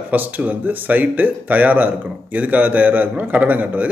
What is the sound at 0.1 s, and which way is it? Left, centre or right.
Speech, right.